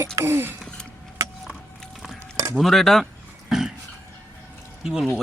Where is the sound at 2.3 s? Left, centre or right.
Right.